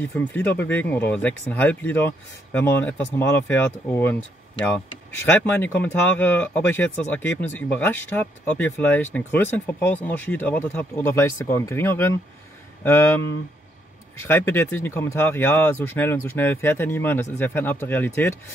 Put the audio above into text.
Die 5 Liter bewegen oder 6,5 Liter, wenn man etwas normaler fährt. Und ja, schreibt mal in die Kommentare, ob euch jetzt das Ergebnis überrascht habt, ob ihr vielleicht einen größeren Verbrauchsunterschied erwartet habt oder vielleicht sogar einen geringeren. Schreibt bitte jetzt nicht in die Kommentare, ja, so schnell und so schnell fährt ja niemand, das ist ja fernab der Realität.